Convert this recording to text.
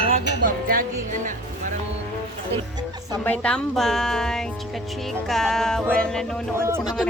Bago ba? Jogging, anak. Parang Tambay-tambay, chika-chika, while nanonood sa mga.